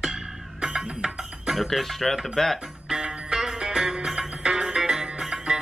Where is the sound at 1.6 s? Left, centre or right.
Centre.